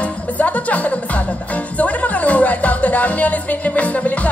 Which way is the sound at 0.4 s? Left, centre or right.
Left.